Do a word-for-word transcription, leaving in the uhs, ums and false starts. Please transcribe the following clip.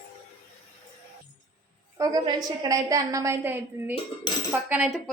Okay friends, ఇక్కడైతే అన్నం అయితే అవుతుంది, పక్కనైతే.